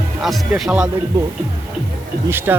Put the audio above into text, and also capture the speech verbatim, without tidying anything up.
আজকে শালা দেখবো বিশ টাকা।